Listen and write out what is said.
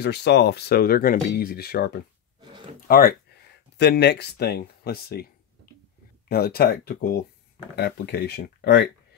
These are soft, so they're going to be easy to sharpen. All right, the next thing, let's see. Now the tactical application. All right.